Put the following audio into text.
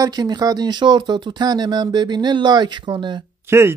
هر کی می‌خواد این شورت رو تو تن من ببینه لایک کنه. کی؟